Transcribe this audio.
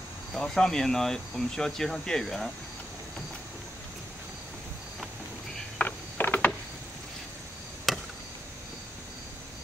然后上面呢，我们需要接上电源。